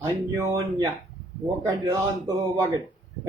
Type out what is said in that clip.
అన్యోన్య ఒకటి దాంతో ఒకటి.